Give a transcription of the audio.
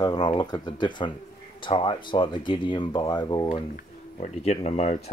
Having a look at the different types, like the Gideon Bible and what you get in a motel.